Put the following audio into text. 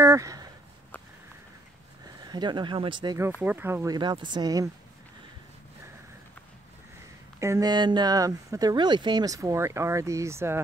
I don't know how much they go for, probably about the same. And then what they're really famous for are these